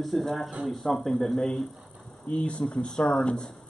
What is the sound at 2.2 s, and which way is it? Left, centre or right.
Speech, left.